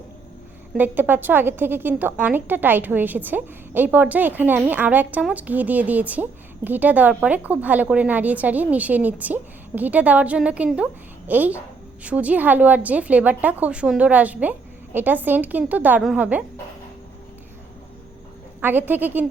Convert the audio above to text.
দেখতে পাচ্ছ আগের থেকে কিন্তু অনেকটা টাইট হয়ে এসেছে। এই পর্যায়ে এখানে আমি আরও এক চামচ ঘি দিয়ে দিয়েছি। ঘিটা দেওয়ার পরে খুব ভালো করে নাড়িয়ে চাড়িয়ে মিশিয়ে নিচ্ছি। ঘিটা দেওয়ার জন্য কিন্তু এই সুজির হালুয়ার যে ফ্লেভারটা খুব সুন্দর আসবে, এটা সেন্ট কিন্তু দারুণ হবে। আগের থেকে কিন্তু।